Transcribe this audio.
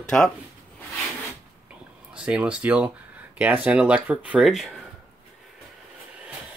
Top, stainless steel gas and electric fridge.